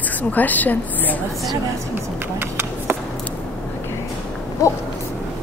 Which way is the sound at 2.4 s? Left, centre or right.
Right.